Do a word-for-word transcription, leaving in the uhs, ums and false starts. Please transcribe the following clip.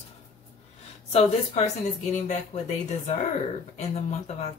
So this person is getting back what they deserve in the month of October.